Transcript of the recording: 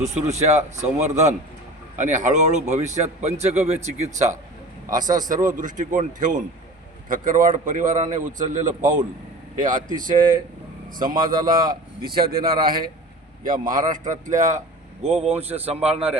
शुश्रूषा, संवर्धन आणि हळूहळू भविष्यात पंचगव्य चिकित्सा असा सर्व दृष्टिकोन ठेवून ठक्करवाड परिवाराने उचललेलं पाऊल हे अतिशय समाजाला दिशा देणार आहे. या महाराष्ट्रातल्या गोवंश सांभाळणाऱ्या.